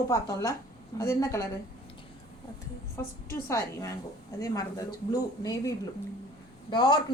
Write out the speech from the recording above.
பார்த்தோம்ல, அது என்ன colour? First sorry mango, அதே மறந்தாச்சு. Blue, navy blue, dark.